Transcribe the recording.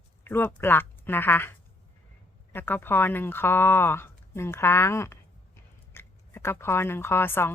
รวบหลักนะคะ แล้วก็พอ1คอ1ครั้ง แล้วก็พอ1คอ2